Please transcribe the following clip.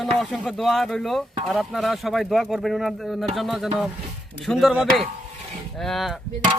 অসংখ্য দোয়া রইল। আর আপনারা সবাই দোয়া করবেন ওনার জন্য যেন সুন্দরভাবে।